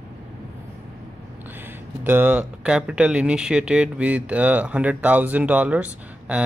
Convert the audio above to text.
The capital initiated with $100,000.